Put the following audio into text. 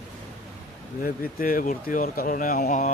ভিআইপিতে ভর্তি হওয়ার কারণে আমার।